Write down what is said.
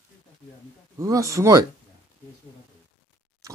うわ、すごい。